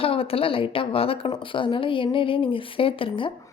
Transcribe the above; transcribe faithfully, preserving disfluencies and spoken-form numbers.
வத்தலை லைட்டாக வதக்கணும். ஸோ அதனால் எண்ணெயிலேயே நீங்கள் சேர்த்துருங்க.